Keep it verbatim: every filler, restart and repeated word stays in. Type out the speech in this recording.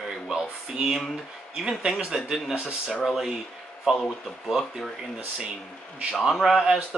Very well themed. Even things that didn't necessarily follow with the book, they were in the same genre as the